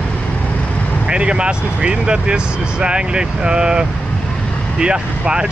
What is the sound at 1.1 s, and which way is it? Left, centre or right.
Speech, right.